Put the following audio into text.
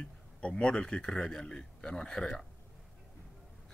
Oo modelkay ka raadi aan leeyahay, then waan xirayaa.